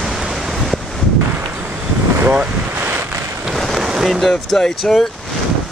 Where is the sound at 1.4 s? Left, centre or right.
Right.